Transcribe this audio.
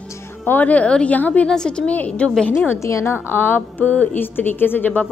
और यहाँ पे ना सच में जो बहनें होती हैं ना, आप इस तरीके से जब आप।